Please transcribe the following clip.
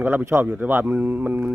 ก็รับผิดชอบอยู่แต่ว่ามัน